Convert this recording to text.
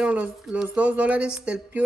Los $2 del Pure.